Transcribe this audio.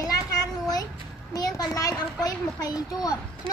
ីឡដ្ឋានមួយមានកន្លែងអង្គុយ20ជួរ។